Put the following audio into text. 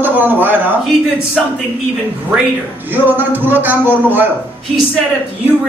त बनाउनु भएन। He did something even greater. योभन्दा पनि ठुलो काम गर्नुभयो। He said, if you